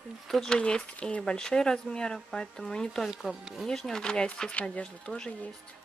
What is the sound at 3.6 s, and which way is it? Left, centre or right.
Speech, centre.